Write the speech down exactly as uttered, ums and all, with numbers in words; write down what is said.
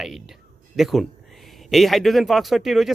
দেখুন, এই হাইড্রোজেন পারক্সাইডটি রয়েছে।